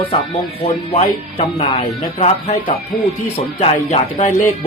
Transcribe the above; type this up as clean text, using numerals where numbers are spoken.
ศัพท์มงคลไว้จำหน่ายนะครับ ให้กับผู้ที่สนใจอยากจะได้เลข